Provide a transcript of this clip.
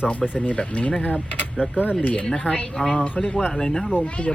ซองไปรษณีย์แบบนี้นะครับ แล้วก็เหรียญนะครับเขาเรียกว่าอะไรนะโรงพยา